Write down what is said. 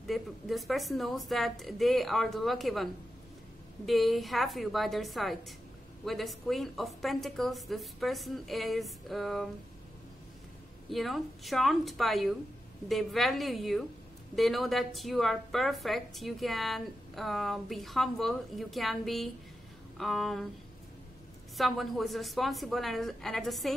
This person knows that they are the lucky one. They have you by their side. With this Queen of Pentacles, this person is, you know, charmed by you. They value you. They know that you are perfect. You can be humble. You can be someone who is responsible, and at the same